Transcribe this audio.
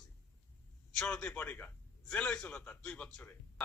সরদি bodyguard, jail হয়েছিল তার 2 বছরে।